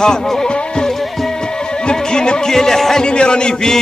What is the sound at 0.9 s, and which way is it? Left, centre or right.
Music, centre.